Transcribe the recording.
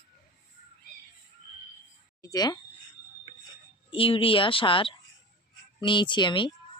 এই যে ইউরিয়া সার নিয়েছি আমি।